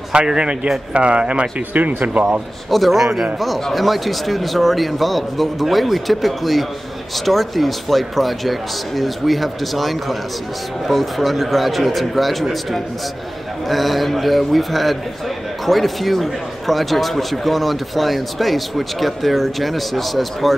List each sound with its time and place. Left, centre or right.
0.1 s speech: right
1.7 s speech: right
2.7 s speech: centre
13.7 s speech: centre